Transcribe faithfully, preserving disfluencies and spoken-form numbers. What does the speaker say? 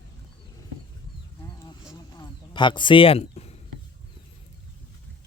ผักเสี้ยน